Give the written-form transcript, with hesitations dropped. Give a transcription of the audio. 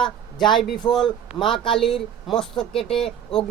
যায় বিফল। মা কালীর মস্তক কেটে।